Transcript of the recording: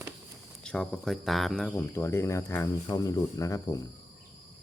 ชอบก็ค่อยตามนะครับผมตัวเลขแนวทางมีเข้ามีหลุดนะครับผม